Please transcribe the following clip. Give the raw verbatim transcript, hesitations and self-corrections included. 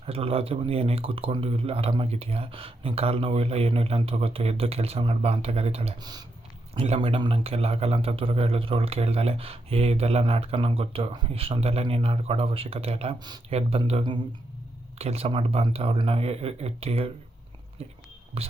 ಅದ್ರಲ್ಲಿ ಬಂದು ಏನೇ ಕೂತ್ಕೊಂಡು ಇಲ್ಲ ಆರಾಮಾಗಿದೆಯಾ, ನಿನ್ನ ಕಾಲು ನೋವು ಇಲ್ಲ ಏನೂ ಇಲ್ಲ ಅಂತ ಗೊತ್ತು, ಎದ್ದು ಕೆಲಸ ಮಾಡು ಬಾ ಅಂತ ಕರೀತಾಳೆ. ಇಲ್ಲ ಮೇಡಮ್, ನನ್ನ ಕೈಲಿ ಆಗಲ್ಲ ಅಂತ ದುರ್ಗ ಹೇಳಿದ್ರು. ಅವಳು ಕೇಳ್ದಲೆ, ಏ ಇದೆಲ್ಲ ನಾಟಕ ನಂಗೆ ಗೊತ್ತು, ಇಷ್ಟೊಂದೆಲ್ಲ ನೀನು ನಾಟಕ ಆಡೋ ಅವಶ್ಯಕತೆ ಇಲ್ಲ, ಎದ್ದು ಬಂದು ಕೆಲಸ ಮಾಡು ಬಾ ಅಂತ ಅವಳನ್ನ ಎತ್ತಿ. ಬಿಸ.